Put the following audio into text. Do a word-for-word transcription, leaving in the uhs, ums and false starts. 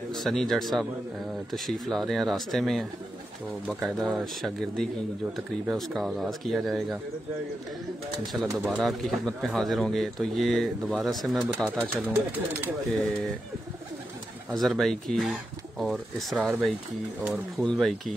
सनी जट साहब तशरीफ़ ला रहे हैं, रास्ते में हैं, तो बाकायदा शागिर्दी की जो तकरीब है उसका आगाज़ किया जाएगा। इंशाअल्लाह दोबारा आपकी खिदमत में हाज़िर होंगे। तो ये दोबारा से मैं बताता चलूँ कि अज़हर भाई की और इसरार भाई की और फूल भाई की।